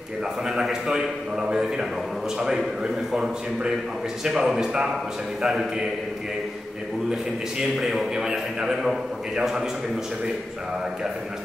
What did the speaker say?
Que la zona en la que estoy, no la voy a decir, aunque algunos lo sabéis, pero es mejor siempre, aunque se sepa dónde está, pues evitar el que pulule gente siempre o que vaya gente a verlo, porque ya os aviso que no se ve, o sea, hay que hacer unas